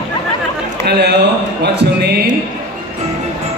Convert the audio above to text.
Hello, what's your name?